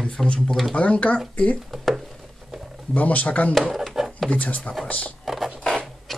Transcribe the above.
Utilizamos un poco de palanca y vamos sacando dichas tapas.